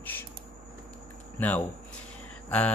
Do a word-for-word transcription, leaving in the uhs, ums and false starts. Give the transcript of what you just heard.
Now, uh,